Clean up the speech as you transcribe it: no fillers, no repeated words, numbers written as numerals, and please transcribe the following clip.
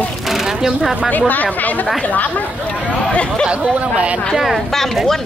ខ្ញុំថាបាន4 5ដុំដែរ ច្រឡំតៅហ៊ូហ្នឹងមែន ចា បាន9។